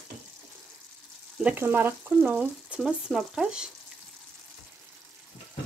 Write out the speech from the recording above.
داك المرق كله تمس ما بقاش.